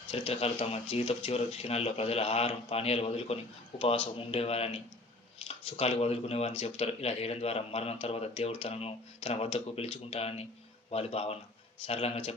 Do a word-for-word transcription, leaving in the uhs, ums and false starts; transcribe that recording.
చరిత్రకారులు తమ జీవితపు చివరి క్షణాల్లో ప్రజలు ఆహారం, పానీయాలు వదులుకొని ఉపవాసం ఉండేవారని, సుఖాలు వదులుకునేవారని చెబుతారు. ఇలా చేయడం ద్వారా మరణం తర్వాత దేవుడు తనను తన వద్దకు పిలుచుకుంటాడని వారి భావన. సరళంగా.